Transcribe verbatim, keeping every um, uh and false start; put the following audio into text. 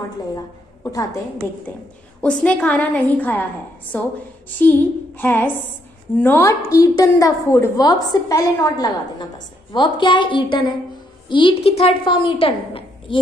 लगेगा। उठाते हैं, देखते हैं। उसने खाना नहीं खाया है, so she has not eaten the food. Verb से पहले नॉट लगा देना बस। वर्ब क्या है? ईटन है। ईट की third form eaten.